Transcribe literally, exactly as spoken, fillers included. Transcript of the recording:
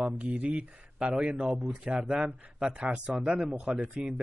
گیری برای نابود کردن و ترساندن مخالفین.